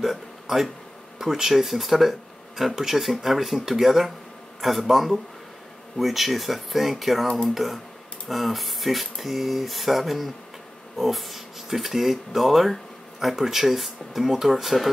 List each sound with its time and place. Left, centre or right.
0.0 s speech: centre